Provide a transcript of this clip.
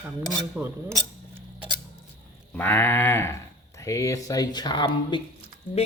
ตำน้อยโพดเว้ย มา เทใส่ชามบิ๊กบิ๊ก